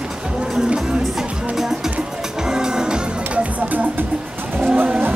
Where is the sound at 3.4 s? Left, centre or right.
Right.